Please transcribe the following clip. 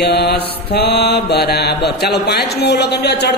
બરાબર. ચાલો, પાંચમું અવલોકન જો.